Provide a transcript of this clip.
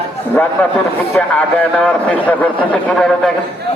জান্নাতের দিকে আগায় নেওয়ার চেষ্টা করতেছে। কিভাবে দেখেন।